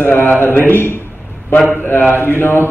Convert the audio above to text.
Ready, but you know.